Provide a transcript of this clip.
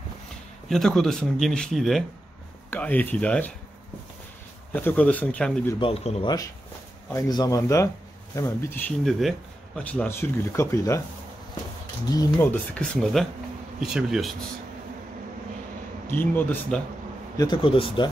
Yatak odasının genişliği de gayet ideal. Yatak odasının kendi bir balkonu var. Aynı zamanda hemen bitişiğinde de açılan sürgülü kapıyla giyinme odası kısmına da geçebiliyorsunuz. Giyinme odası da yatak odası da.